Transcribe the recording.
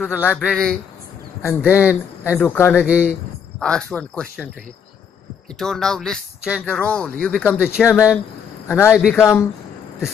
To the library, and then Andrew Carnegie asked one question to him. He told, now let's change the role. You become the chairman and I become the